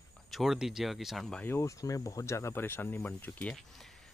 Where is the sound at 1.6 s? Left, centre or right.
Left.